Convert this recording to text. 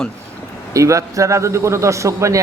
এই বাচ্চারা যদি কোনো দর্শক মানে।